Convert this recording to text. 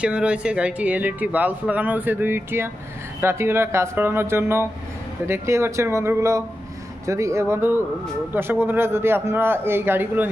রয়েছে। গাড়িটি LED bulb লাগানো হয়েছে দুইটি রাত্রিবেলা কাজ করানোর জন্য। তো দেখতেই পাচ্ছেন বন্ধুগুলো, যদি দর্শক বন্ধুরা, যদি আপনারা এই গাড়িগুলো।